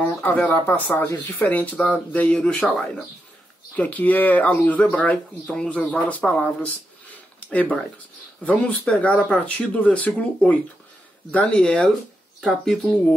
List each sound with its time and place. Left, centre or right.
0.0 s a sound: left
0.5 s speech: left
1.5 s speech: left
3.7 s speech: left
7.3 s a sound: left
8.5 s speech: centre